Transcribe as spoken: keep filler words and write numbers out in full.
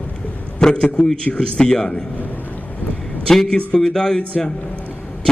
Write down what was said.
Практикуючі християни, ті, які сповідаються, ті,